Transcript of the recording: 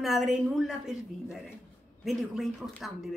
Avrei nulla per vivere. Vedi com'è importante.